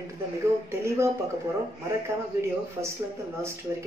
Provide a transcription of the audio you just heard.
மிகவும் தெளிவாக பார்க்க போகிறோம். மறக்காமல் வீடியோவை ஃபர்ஸ்ட்லேருந்து லாஸ்ட் வரைக்கும்.